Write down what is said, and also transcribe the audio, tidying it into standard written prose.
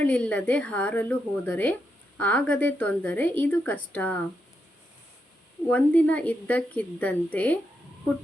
ರೆಕ್ಕೆಗಳಿಲ್ಲದೆ ಹಾರಲು ಹೋದರೆ ಆಗದೆ ತೊಂದರೆ ಇದು ಕಷ್ಟ. ಒಂದಿನ ಇದ್ದಕ್ಕಿದ್ದಂತೆ.